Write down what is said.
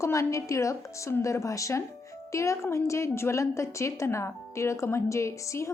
लोकमान्य टिळक सुंदर भाषण. टिळक म्हणजे ज्वलंत चेतना, टिळक म्हणजे सिंह.